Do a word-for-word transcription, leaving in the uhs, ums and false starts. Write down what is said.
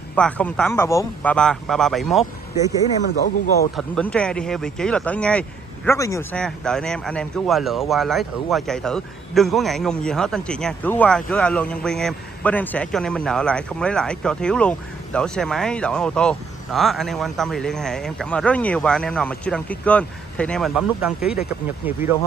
Và không tám ba bốn ba ba ba ba bảy mốt. Địa chỉ anh em mình gõ Google Thịnh Bến Tre đi theo vị trí là tới ngay. Rất là nhiều xe đợi anh em, anh em cứ qua lựa, qua lái thử, qua chạy thử, đừng có ngại ngùng gì hết anh chị nha. Cứ qua, cứ alo nhân viên em, bên em sẽ cho anh em mình nợ lại, không lấy lãi, cho thiếu luôn, đổi xe máy, đổi ô tô. Đó, anh em quan tâm thì liên hệ em. Cảm ơn rất nhiều. Và anh em nào mà chưa đăng ký kênh thì anh em mình bấm nút đăng ký để cập nhật nhiều video hơn.